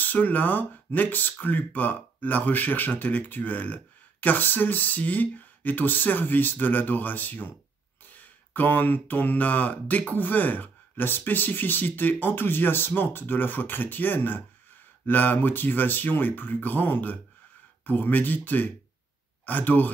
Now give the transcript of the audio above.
Cela n'exclut pas la recherche intellectuelle, car celle-ci est au service de l'adoration. Quand on a découvert la spécificité enthousiasmante de la foi chrétienne, la motivation est plus grande pour méditer, adorer.